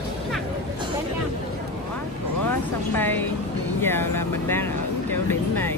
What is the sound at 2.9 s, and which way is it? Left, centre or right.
A woman's voice, centre.